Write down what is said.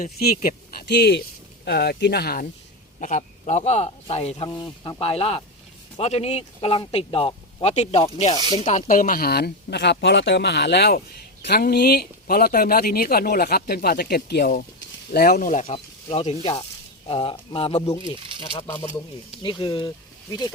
ที่เก็บที่ กินอาหารนะครับ เราก็ใส่ทางปลายราก เพราะตัวนี้กำลังติดดอกพอติดดอกเนี่ยเป็นการเติมอาหารนะครับพอเราเติมอาหารแล้ว ครั้งนี้พอเราเติมแล้วทีนี้ก็นู่นแหละครับจนกว่าจะเก็บเกี่ยวแล้วนู่นแหละครับ เราถึงจะ มาบำรุงอีกนะครับ มาบำรุงอีก นี่คือวิธี